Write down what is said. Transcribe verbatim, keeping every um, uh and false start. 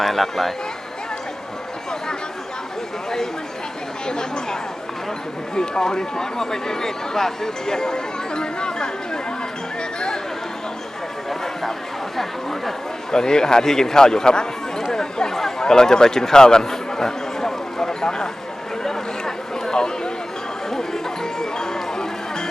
หลากหลาย ตอนนี้หาที่กินข้าวอยู่ครับ กำลังจะไปกินข้าวกันนะ